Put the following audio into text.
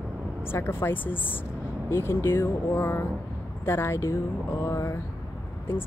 Sacrifices you can do, or that I do, or things.